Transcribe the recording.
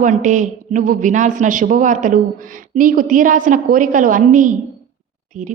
అంటే నువ్వు వినాల్సిన శుభవార్తలు, నీకు తీరాల్సిన కోరికలు అన్నీ తీరి.